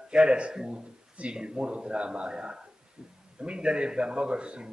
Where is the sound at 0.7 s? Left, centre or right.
Right.